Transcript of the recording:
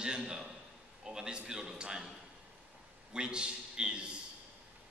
Agenda over this period of time, which is